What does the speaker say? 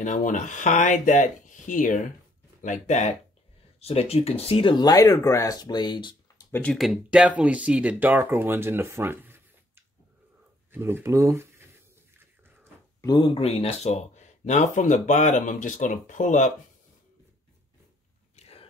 And I want to hide that here like that so that you can see the lighter grass blades, but you can definitely see the darker ones in the front. A little blue, blue and green, that's all. Now from the bottom, I'm just going to pull up.